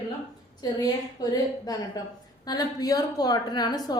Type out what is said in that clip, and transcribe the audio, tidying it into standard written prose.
ചെറിയ ഒരു ഇതാണ് കേട്ടോ. നല്ല പ്യുവർ കോട്ടൺ ആണ്.